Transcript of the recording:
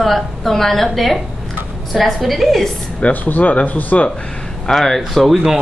Throw mine up there. So that's what it is. That's what's up. That's what's up. All right, so we gonna.